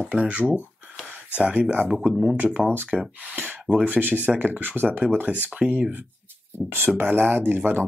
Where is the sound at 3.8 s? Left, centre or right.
Right.